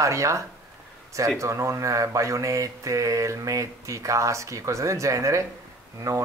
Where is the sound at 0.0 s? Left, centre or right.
Right.